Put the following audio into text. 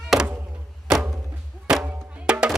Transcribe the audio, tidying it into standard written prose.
(no speech)